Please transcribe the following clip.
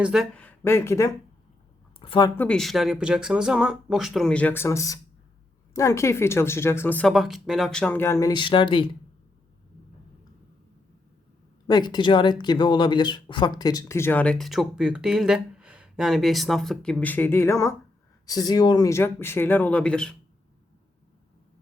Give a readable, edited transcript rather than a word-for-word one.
Belki de farklı bir işler yapacaksınız ama boş durmayacaksınız. Yani keyfi çalışacaksınız. Sabah gitmeli, akşam gelmeli işler değil. Belki ticaret gibi olabilir. Ufak ticaret, çok büyük değil de yani bir esnaflık gibi bir şey değil ama sizi yormayacak bir şeyler olabilir.